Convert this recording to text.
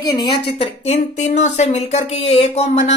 लेकिन यह चित्र इन तीनों से मिलकर के ये 1 ओम बना।